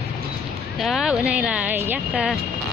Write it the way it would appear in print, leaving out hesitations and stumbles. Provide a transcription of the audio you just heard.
Đó, bữa nay là dắt.